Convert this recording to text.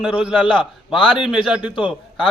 రోజులల్లా భారీ మెజార్టీతో.